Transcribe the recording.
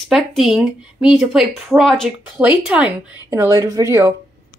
Expecting me to play Project Playtime in a later video.